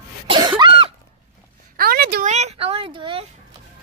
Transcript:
I want to do it. I want to do it.